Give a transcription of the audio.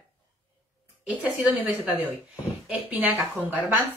Esta ha sido mi receta de hoy. Espinacas con garbanzos.